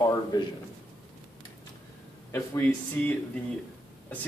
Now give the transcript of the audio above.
Far vision. If we see the